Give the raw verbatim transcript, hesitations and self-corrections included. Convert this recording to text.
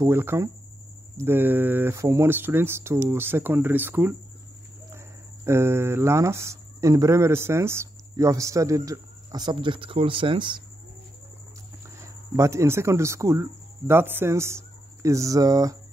Welcome the Form one students to secondary school uh, learners. In primary science, you have studied a subject called science, but in secondary school, that science is uh,